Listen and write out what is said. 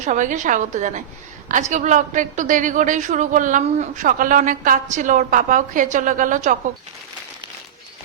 সবাইকে স্বাগত জানাই। আজকে ব্লগটা একটু দেরি করেই শুরু করলাম। সকালে অনেক কাজ ছিল, ওর পাপাও খেয়ে চলে গেল, চকো।